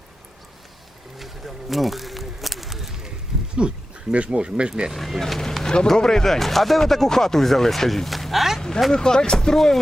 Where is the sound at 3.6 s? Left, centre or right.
Right.